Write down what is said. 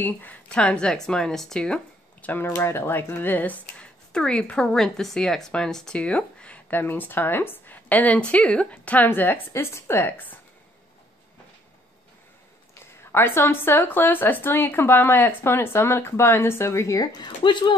Times x minus 2, which I'm going to write it like this. 3 parenthesis x minus 2, that means times. And then 2 times x is 2x. All right, so I'm so close, I still need to combine my exponents, so I'm going to combine this over here, which will